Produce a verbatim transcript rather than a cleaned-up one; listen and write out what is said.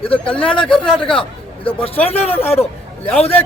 ಇದು ಕಲ್ಯಾಣ ಕರ್ನಾಟಕ, ಇದು ಬಸವಣ್ಣನ ನಾಡು. ಯಾವುದೇ.